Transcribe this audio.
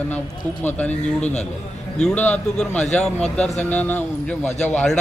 खूब मतांनी निवडून आयलो. निवडून येतकूच म्हाज्या मतदारसंघान, म्हणजे म्हाज्या वार्डान.